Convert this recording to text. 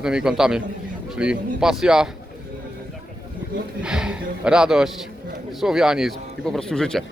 Różnymi kątami, czyli pasja, radość, słowianizm i po prostu życie.